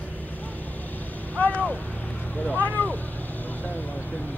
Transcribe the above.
Anu! Anu!